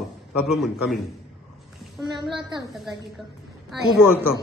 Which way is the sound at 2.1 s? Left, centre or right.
Centre.